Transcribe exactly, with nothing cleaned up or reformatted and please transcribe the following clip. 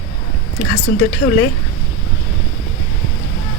घासून ते ठेवले.